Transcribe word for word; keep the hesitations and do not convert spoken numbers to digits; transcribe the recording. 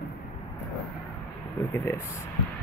Look at this.